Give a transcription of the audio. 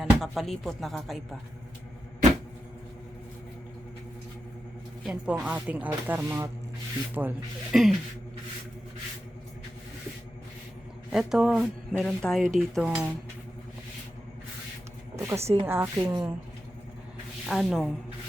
Nakapalipot, nakakaiba. Yan po ang ating altar, mga people. Eto, meron tayo dito. Ito kasi ang aking ano,